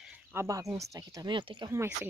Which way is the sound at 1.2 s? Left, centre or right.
Right.